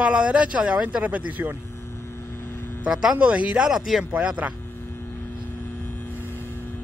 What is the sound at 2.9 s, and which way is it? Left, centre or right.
Speech, centre.